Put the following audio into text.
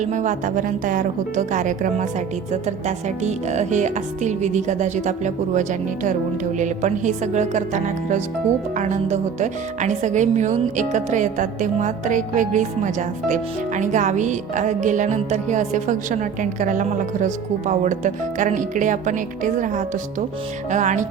वातावरण तयार होतं कार्यक्रमासाठीचं, तर त्यासाठी हे असतील विधी कदाचित आपल्या पूर्वजांनी ठरवून ठेवलेले. पण हे सगळं करताना खरंच खूप आनंद होतोय आणि सगळे मिळून एकत्र येतात तेव्हा तर एक वेगळीच मजा असते. आणि गावी गेल्यानंतर हे असे फंक्शन अटेंड करायला मला खरंच खूप आवडतं, कारण इकडे आपण एकटेच राहत असतो आणि.